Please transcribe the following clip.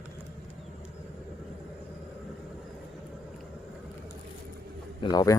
เดี๋ยวเราไป